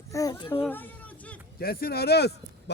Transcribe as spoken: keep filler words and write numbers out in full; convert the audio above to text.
Evet, tamam. Gelsin Aras.